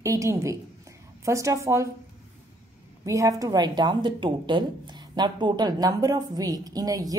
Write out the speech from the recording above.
18 week. First of all, we have to write down the total. Now total number of week in a year.